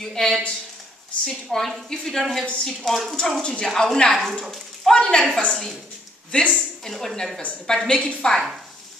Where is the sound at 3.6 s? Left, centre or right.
Centre.